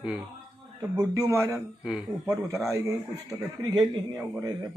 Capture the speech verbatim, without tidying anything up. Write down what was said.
तो बुड्ढू मारन ऊपर उतराई गई कुछ तो फिर घेर ली ऊपर ऐसे।